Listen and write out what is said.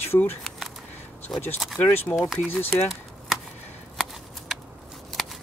Food. So I just very small pieces here.